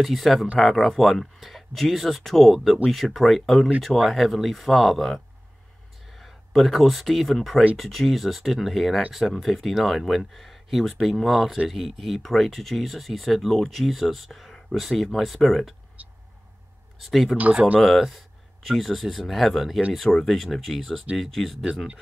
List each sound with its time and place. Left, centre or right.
0.0 s speech: centre
16.0 s vehicle: right
17.1 s speech: centre
17.4 s speech: right
17.7 s speech: centre